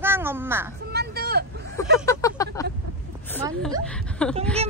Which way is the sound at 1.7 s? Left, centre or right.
Centre.